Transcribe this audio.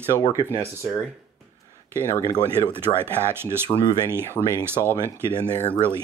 Detail work if necessary. Okay, now we're gonna go ahead and hit it with the dry patch and just remove any remaining solvent, get in there and really